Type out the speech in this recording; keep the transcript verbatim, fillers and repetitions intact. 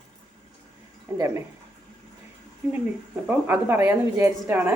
എന്റെ അമ്മേ, എന്റെ അമ്മേ. അപ്പം അത് പറയാമെന്ന് വിചാരിച്ചിട്ടാണ്.